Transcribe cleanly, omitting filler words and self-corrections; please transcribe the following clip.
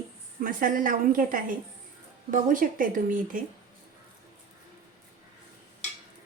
मसाला लावून घेत आहे. बघू शकते तुम्ही इथे.